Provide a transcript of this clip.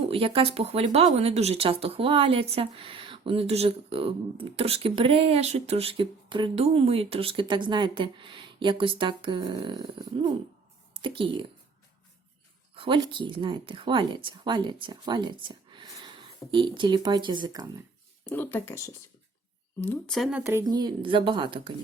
Якась похвальба, вони дуже часто хваляться, вони дуже трошки брешуть, трошки придумують, трошки так, знаєте, якось так, ну, такі хвальки, знаєте, хваляться, хваляться, хваляться і тіліпають язиками. Ну, таке щось. Ну, це на 3 дні забагато, звісно.